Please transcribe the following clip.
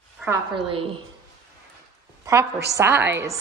Proper size.